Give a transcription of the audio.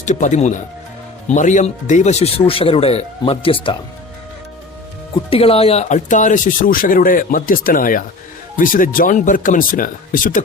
13. മറിയം ദൈവശുശ്രൂഷകരുടെ മധ്യസ്ഥ. കുട്ടികളായ അൾത്താര ശുശ്രൂഷകരുടെ മധ്യസ്ഥനായ വിശുദ്ധ ജോൺ ബർക്കമൻസിന് വിശുദ്ധ